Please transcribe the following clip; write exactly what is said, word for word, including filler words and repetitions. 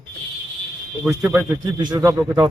বুঝতে পারছি কি বিষয়টা আপনাকে।